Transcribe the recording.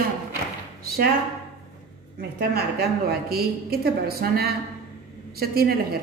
Ya me está marcando aquí que esta persona ya tiene las